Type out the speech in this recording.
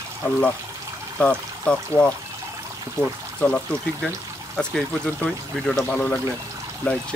আল্লাহ তার তাকওয়া উপর চলার তৌফিক দেন। আজকে এই পর্যন্তই। ভিডিওটা ভালো লাগলে লাইক।